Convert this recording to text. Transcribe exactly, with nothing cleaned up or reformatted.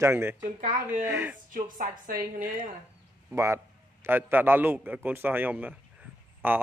ចឹងនេះ ជួនកាលវាជួបសាច់ផ្សេងគ្នាណា បាទតែតែដល់លោកកូនសិស្សខ្ញុំណា។